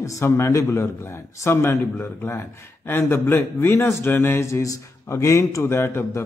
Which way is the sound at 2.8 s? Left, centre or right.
Left.